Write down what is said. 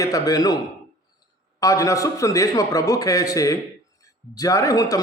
બહેનો, આજના શુભ સંદેશમાં પ્રભુ કહે છે, જ્યારે હું તમને